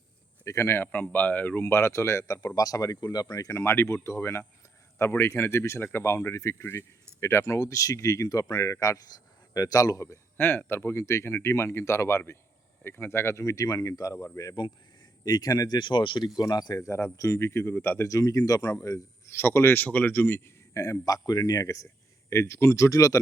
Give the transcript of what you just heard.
এখানে আপনার রুম ভাড়া চলে, তারপর বাসা বাড়ি করলে আপনার এখানে মাটি ভরতে হবে না। তারপরে এখানে যে বিশাল একটা বাউন্ডারি ফ্যাক্টরি, এটা আপনার অতি শীঘ্রই কিন্তু আপনার কাজ চালু হবে। হ্যাঁ, তারপর কিন্তু এখানে ডিমান্ড কিন্তু আরও বাড়বে, এখানে জায়গা জমি ডিমান্ড কিন্তু আরও বাড়বে। এবং এইখানে যে সরাসরি গণ আছে, যারা জমি বিক্রি করবে তাদের জমি কিন্তু আপনার সকলের জমি ভাগ করে নিয়ে গেছে, এই কোনো জটিলতা।